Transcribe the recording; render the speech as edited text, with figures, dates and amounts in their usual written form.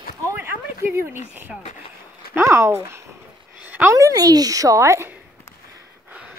Oh, and I'm gonna give you an easy shot. No. I don't need an easy shot.